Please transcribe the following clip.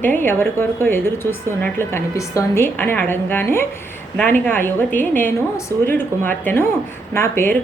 ఎవరి కొరకో ఎదురు చూస్తున్నట్లు కనిపిస్తోంది అని అడగగానే దానికి ఆ యువతి, నేను సూర్యుడి కుమార్తెను, నా పేరు.